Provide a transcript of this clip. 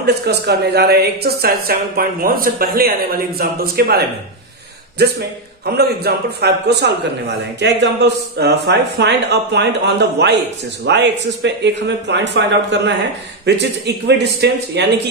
Discuss करने जा रहे हैं एक्सरसाइज 7.1 से पहले आने वाले एग्जांपल्स के बारे में, जिसमें हम लोग एग्जांपल 5 को सॉल्व करने वाले हैं। क्या example 5, find a point on the y axis. Y axis पे एक हमें point find out करना है which is equidistance, यानी कि।